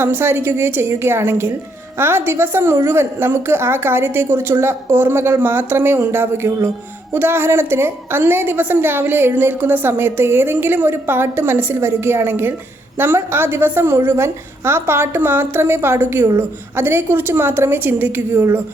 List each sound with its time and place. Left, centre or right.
0.0 s a woman's voice: right